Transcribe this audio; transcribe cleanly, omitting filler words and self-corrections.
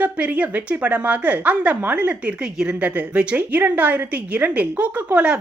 மிகப்பெரிய வெற்றி படமாக அந்த மாநிலத்திற்கு இருந்தது. Vijay 2002 cocoa Cola.